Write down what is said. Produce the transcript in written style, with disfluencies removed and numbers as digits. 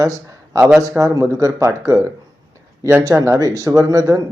आवाजकार मधुकर पाटकर यांच्या नावे सुवर्णधन.